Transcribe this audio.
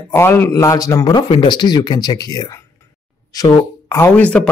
All large number of industries you can check here. So how is the